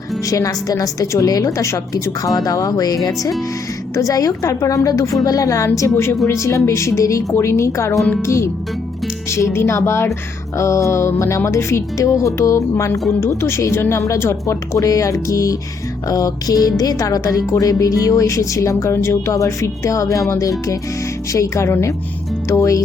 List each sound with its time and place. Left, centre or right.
0.3 s a woman's voice: left
1.9 s a woman's voice: left
12.7 s a woman's voice: left
16.7 s a woman's voice: left
17.5 s speech: left